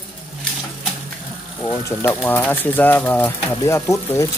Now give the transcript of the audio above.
Bộ chuyển động Aseza và đĩa Atus với.